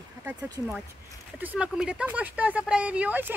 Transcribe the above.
Ah, tá de seu Timóteo. Eu trouxe uma comida tão gostosa pra ele hoje.